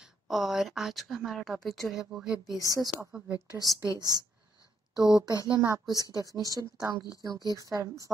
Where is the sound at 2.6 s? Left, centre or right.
Right.